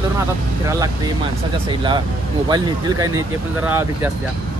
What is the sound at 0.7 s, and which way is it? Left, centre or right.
Speech, centre.